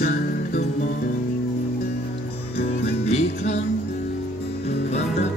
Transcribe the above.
ฉันก็มอง มันอีกครั้ง ความรัก